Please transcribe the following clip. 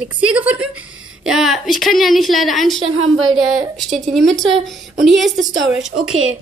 Elixier gefunden. Ja, ich kann ja nicht leider einen Stern haben, weil der steht in die Mitte. Und hier ist das Storage. Okay.